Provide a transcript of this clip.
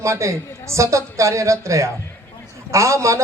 માટે સતત કાર્યરત રહ્યા. આ માનવ.